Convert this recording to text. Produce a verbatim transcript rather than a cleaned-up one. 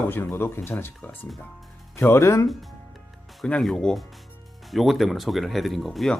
보시는 것도 괜찮으실 것 같습니다. 별은 그냥 요거 요거 때문에 소개를 해드린 거고요.